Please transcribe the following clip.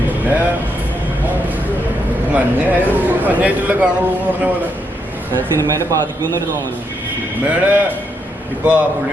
പിന്നെ മഞ്ഞ മഞ്ഞായിട്ടല്ലേ കാണുള്ളൂ എന്ന് പറഞ്ഞ പോലെ. സിനിമേനെ ബാധിക്കുമെന്നൊരു തോന്നൽ. സിനിമയുടെ ഇപ്പോൾ പുള്ളി.